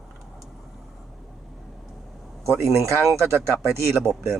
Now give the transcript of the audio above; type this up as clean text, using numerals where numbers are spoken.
กดอีกหนึ่งครั้งก็จะกลับไปที่ระบบเดิม